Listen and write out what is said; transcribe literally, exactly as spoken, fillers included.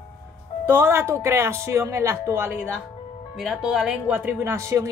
Toda tu creación en la actualidad. Mira toda lengua, tribu, nación.